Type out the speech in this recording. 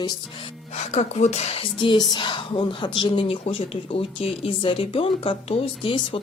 Есть, как вот здесь он от жены не хочет уйти из-за ребенка, то здесь вот.